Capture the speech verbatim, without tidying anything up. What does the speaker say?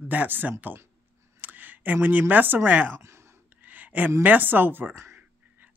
That simple. And when you mess around and mess over